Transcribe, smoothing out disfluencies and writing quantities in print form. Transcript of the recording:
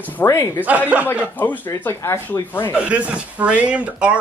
It's framed. It's not even like a poster. It's actually framed. This is framed art.